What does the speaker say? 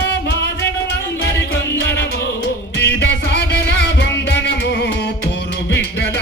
మా జనులందరి కొందనము. బీద సాధన వందనము, పోరు బిడ్డల.